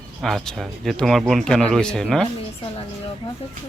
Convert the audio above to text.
আচ্ছা, যে তোমার বোন কেন রয়েছে না? চলালি অভাবে।